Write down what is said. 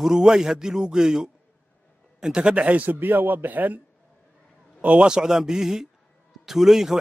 Huruwaay haddii lagu geeyo inta ka dhexaysa biyaha waa baxeen oo waa socdaan biyihii tuulooyinka.